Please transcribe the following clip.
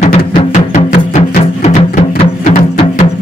(no speech)